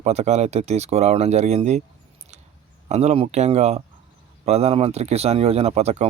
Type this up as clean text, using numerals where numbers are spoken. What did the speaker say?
పథకాలు అయితే తీసుకురావడం జరిగింది. అందులో ముఖ్యంగా ప్రధానమంత్రి కిసాన్ యోజన పథకం.